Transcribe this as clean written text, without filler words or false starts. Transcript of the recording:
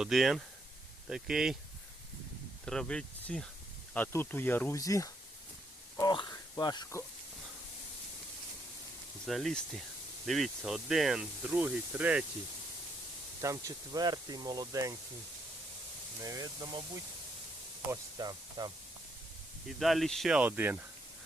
Один такий травичці, а тут у ярузі. Ох, важко залізти. Дивіться, один, другий, третій. Там четвертий молоденький. Не видно, мабуть. Ось там, там. І далі ще один.